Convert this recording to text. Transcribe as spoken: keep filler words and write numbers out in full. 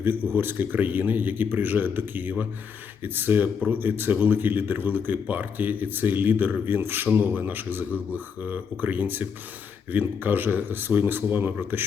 Від угорської країни, який приїжджає до Києва, і це про- і це великий лідер великої партії. І цей лідер, він вшановує наших загиблих е, українців. Він каже своїми словами про те, що.